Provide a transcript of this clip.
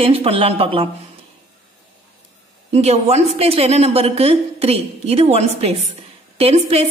Change பண்ணலாம்னு பார்க்கலாம். இங்க ஒன்ஸ் பிளேஸ்ல என்ன நம்பர் இருக்கு? 3. இது ones place. Tens place.